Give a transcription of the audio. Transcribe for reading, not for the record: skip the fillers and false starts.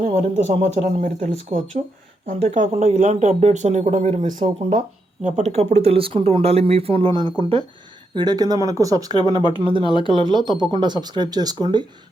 మరింత సమాచారాన్ని మీరు తెలుసుకోవచ్చు. అంతేకాకుండా ఇలాంటి అప్డేట్స్ అన్ని కూడా మీరు మిస్ అవ్వకుండా ఎప్పటికప్పుడు తెలుసుకుంటూ ఉండాలి మీ ఫోన్లో అనుకుంటే, వీడియో కింద మనకు సబ్స్క్రైబ్ అనే బటన్ ఉంది నల్ల కలర్లో, తప్పకుండా సబ్స్క్రైబ్ చేసుకోండి.